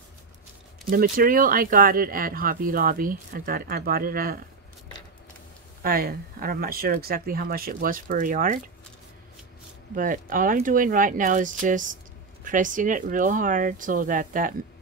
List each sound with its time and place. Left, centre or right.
0.8 s speech: right
5.8 s speech: right
9.9 s speech: right